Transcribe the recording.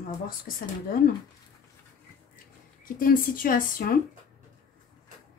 On va voir ce que ça nous donne. Quitter une situation.